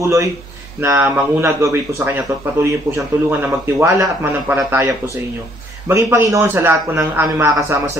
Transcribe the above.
Na manguna at gabay po sa kanya. Patuloy niyo po siyang tulungan na magtiwala at manampalataya po sa inyo. Maging Panginoon sa lahat po ng aming mga kasama sa